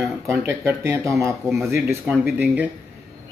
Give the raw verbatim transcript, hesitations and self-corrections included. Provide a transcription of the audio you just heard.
Contact करते हैं तो हम आपको मज़ीद डिस्काउंट भी देंगे।